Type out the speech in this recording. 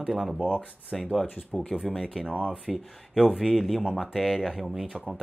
Mandem lá no box dizendo, ó, tipo, que eu vi o making of, eu vi, li uma matéria, realmente acontece.